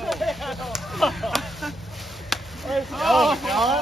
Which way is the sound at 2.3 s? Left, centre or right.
Centre.